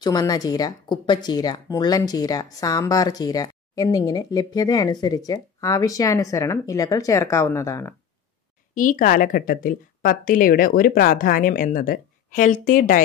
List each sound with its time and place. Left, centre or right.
0.0 s speech: centre
8.7 s a woman's voice: left